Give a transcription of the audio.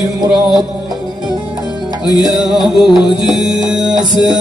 Murad. يا أبو جاسم.